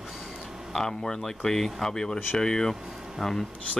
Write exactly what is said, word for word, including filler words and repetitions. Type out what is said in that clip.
Um, more than likely I'll be able to show you. Um, just